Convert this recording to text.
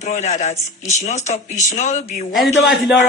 Brother that he should not stop, he should not be Ẹni tó bá ti lọ.